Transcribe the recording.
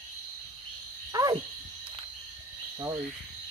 Ay! Sorry.